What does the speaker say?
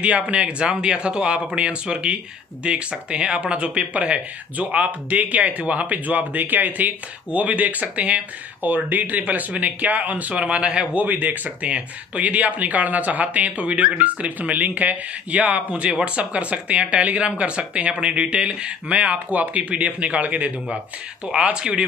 यदि आपने एग्जाम दिया था तो आप अपनी आंसर की देख सकते हैं, अपना जो पेपर है जो आप दे के आए थे वहां पे जो आप दे के आए थे वो भी देख सकते हैं, और DSSSB ने क्या आंसर माना है वो भी देख सकते हैं। तो यदि आप निकालना चाहते हैं तो वीडियो के डिस्क्रिप्शन में लिंक है, या आप मुझे व्हाट्सअप कर सकते हैं, टेलीग्राम कर सकते हैं, अपनी डिटेल मैं आपको आपकी PDF निकाल के दे दूंगा। तो आज की वीडियो।